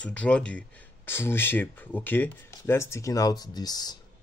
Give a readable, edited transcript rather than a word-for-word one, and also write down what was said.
To draw the true shape. Okay, let's thicken out this.